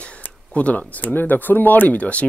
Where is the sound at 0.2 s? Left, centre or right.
Left.